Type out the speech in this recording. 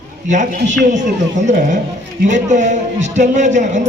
ಯಾಕೆ ಖುಷಿ ಅನಿಸ್ತೈತೆ ಅಂತಂದ್ರೆ, ಇವತ್ತ ಇಷ್ಟೆಲ್ಲ ಜನ ಅಂದ್ರೆ.